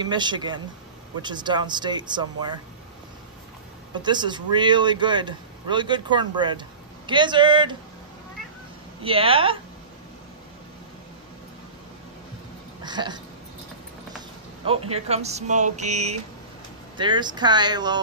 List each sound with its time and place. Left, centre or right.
0.0 s speech: centre
3.9 s speech: centre
9.0 s speech: centre
12.8 s a sound: centre
14.6 s speech: centre